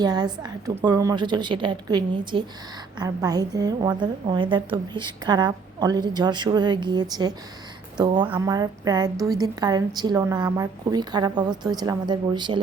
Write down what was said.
পেঁয়াজ আর একটু গরুর মাংস ছিল সেটা অ্যাড করে নিয়েছি। আর বাইরের ওয়েদার তো বেশ খারাপ, অলরেডি ঝড় শুরু হয়ে গিয়েছে। তো আমার প্রায় 2 দিন কারেন্ট ছিল না, আমার খুবই খারাপ অবস্থা হয়েছিল আমাদের বরিশালে।